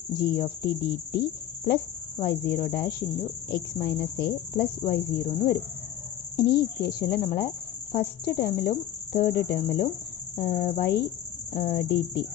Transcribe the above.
G of t dt plus y zero dash into x minus a plus y zero എന്ന് വരും. ഇനി ഈ ഇക്വേഷനിൽ നമ്മളെ first ടേമിലും third ടേമിലും Y D T.